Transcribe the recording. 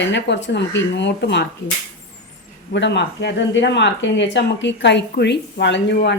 തന്നെ കുറച്ച് നമുക്ക് ഇങ്ങോട്ട് മാർക്ക് ചെയ്യാം, ഇവിടെ മാർക്ക് ചെയ്യാം. അതെന്തിനാ മാർക്ക് ചെയ്യുന്നത് വെച്ചാൽ നമുക്ക് ഈ കൈക്കുഴി വളഞ്ഞു പോകാൻ.